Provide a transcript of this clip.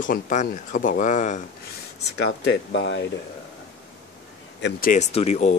คนปั้นเขาบอกว่า sculpted by the MJ Studio.